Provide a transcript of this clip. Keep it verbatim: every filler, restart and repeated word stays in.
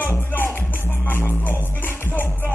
Long.